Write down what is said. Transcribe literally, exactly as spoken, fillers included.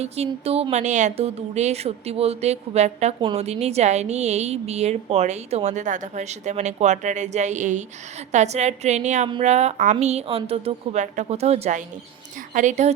কিন্তু মানে এত দূরে সত্যি বলতে খুব একটা কোনো দিনই যাইনি, এই বিয়ের পরেই তোমাদের দাদাভাইয়ের সাথে মানে কোয়ার্টারে যাই এই। তাছাড়া ট্রেনে আমরা, আমি অন্তত খুব একটা কোথাও যাইনি। আর এটা।